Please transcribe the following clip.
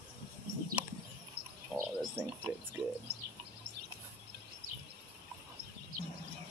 Oh, this thing fits good.